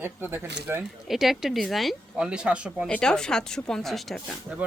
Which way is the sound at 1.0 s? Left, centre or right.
Centre.